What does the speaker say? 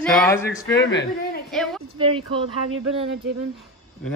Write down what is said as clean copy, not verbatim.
So how's your experiment? It's very cold. Have your banana, Jabin.